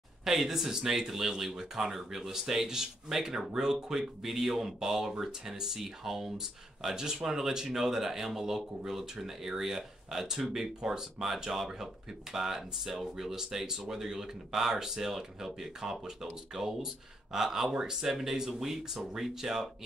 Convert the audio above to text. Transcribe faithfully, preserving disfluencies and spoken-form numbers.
Hey, this is Nathan Lilly with Conner Real Estate, just making a real quick video on Bolivar, Tennessee homes. I uh, just wanted to let you know that I am a local realtor in the area. Uh, two big parts of my job are helping people buy and sell real estate. So whether you're looking to buy or sell, I can help you accomplish those goals. Uh, I work seven days a week, so reach out.